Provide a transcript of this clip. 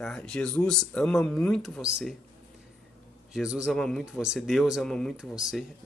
Tá? Jesus ama muito você. Jesus ama muito você. Deus ama muito você.